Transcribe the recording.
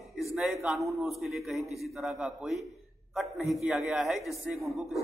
इस नए कानून में उसके लिए कहीं किसी तरह का कोई कट नहीं किया गया है जिससे उनको किसी।